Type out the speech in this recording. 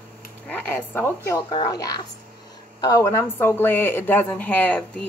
That is so cute, girl. Yes. Oh, and I'm so glad it doesn't have the